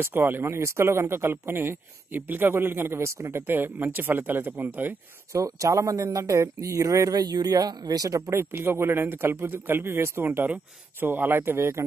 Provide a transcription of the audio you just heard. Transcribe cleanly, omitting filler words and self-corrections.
వేసుకోవాలి. మనం ఇసుకలో కనుక కలుపుకొని ఈ పిలక గోళీలు కనుక వేసుకున్నట్టయితే మంచి ఫలితాలు అయితే పొందుతాయి. సో చాలా మంది ఏంటంటే ఈ 20-20 యూరియా వేసేటప్పుడే ఈ పిలక గోళీ అనేది కలిపి వేస్తూ ఉంటారు. సో అలా అయితే వేయకండి.